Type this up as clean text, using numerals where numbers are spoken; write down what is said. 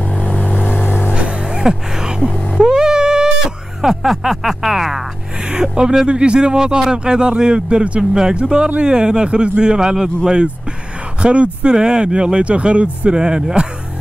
وبنادم كيشري موطور يبقى يدور ليا في الدرب تماك، تدور ليا هنا، خرج ليا بحال هاد البلايص. خرود السرهاني والله تا خرود السرهاني.